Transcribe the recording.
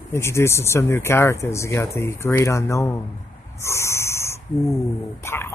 Introducing some new characters. You got the Great Unknown. Ooh, pow.